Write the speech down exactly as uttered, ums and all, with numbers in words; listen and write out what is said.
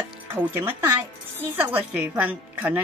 口這麼大，吸收嘅水分可能。